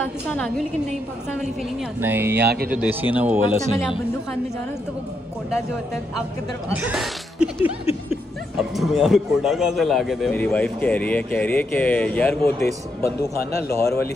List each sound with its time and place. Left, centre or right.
0.0 s a woman's voice: centre
2.0 s speech: centre
2.4 s speech: right
2.7 s speech: centre
6.7 s a man's voice: centre